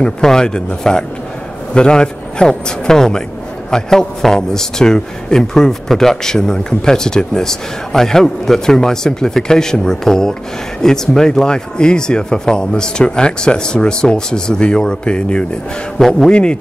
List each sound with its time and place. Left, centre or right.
0.0 s a man's voice: centre